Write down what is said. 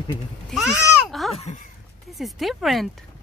This is different.